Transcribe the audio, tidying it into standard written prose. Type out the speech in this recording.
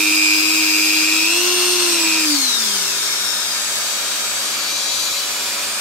(no speech)